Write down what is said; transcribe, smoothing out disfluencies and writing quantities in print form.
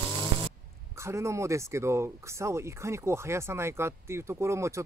刈るのもですけど、草をいかにこう生やさないかっていうところもちょっ